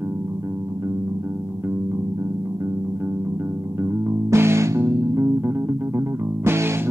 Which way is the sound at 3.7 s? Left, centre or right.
Right.